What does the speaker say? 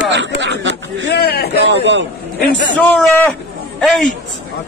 In Surah 8.